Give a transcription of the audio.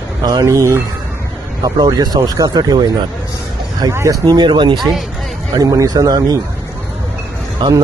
आणि आपल्यावर जे संस्कार तर ठेवणार हाय त्यासनी मेहरबानी शे. आणि म्हणीसन आम्ही आमना.